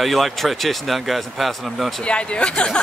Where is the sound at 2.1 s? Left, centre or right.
Left.